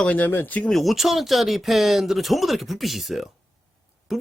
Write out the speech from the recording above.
했냐면 지금 5,000원짜리 펜들은 전부 다 이렇게 불빛이 있어요.